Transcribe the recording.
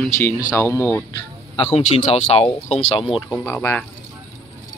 0961 à 0966 061 033.